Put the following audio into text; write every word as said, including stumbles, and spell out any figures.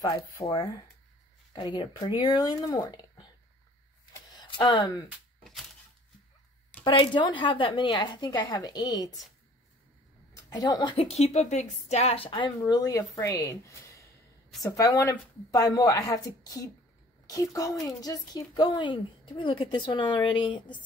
Five four. Gotta get up pretty early in the morning. Um, but I don't have that many. I think I have eight. I don't want to keep a big stash. I'm really afraid. So if I want to buy more, I have to keep, keep going. Just keep going. Did we look at this one already? This